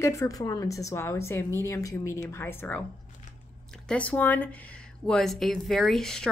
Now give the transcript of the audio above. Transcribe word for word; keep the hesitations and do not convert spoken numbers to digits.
Good for performance as well. I would say a medium to medium high throw. This one was a very strong.